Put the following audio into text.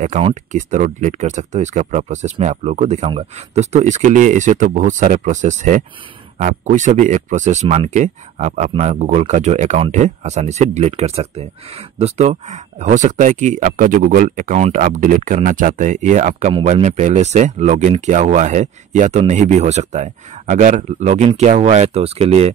Account किस तरह delete कर सकते हो, इसका पूरा प्रोसेस मैं आप लोगों को दिखाऊंगा। दोस्तों इसके लिए ऐसे तो बहुत सारे प्रोसेस है, आप कोई सा भी एक प्रोसेस मान के आप अपना गूगल का जो अकाउंट है आसानी से डिलीट कर सकते हैं। दोस्तों हो सकता है कि आपका जो गूगल अकाउंट आप डिलीट करना चाहते हैं ये आपका मोबाइल में पहले से लॉगिन किया हुआ है या तो नहीं भी हो सकता है। अगर लॉगिन किया हुआ है तो उसके लिए